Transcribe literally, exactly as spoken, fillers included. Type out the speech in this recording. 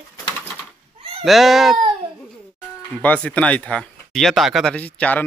दे बस इतना ही था। ये ताकत है चारा।